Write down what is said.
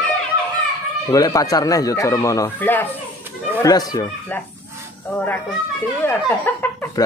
Golek pacar neh yo cara mono. Blas. Blas yo. Blas. Ora kudu.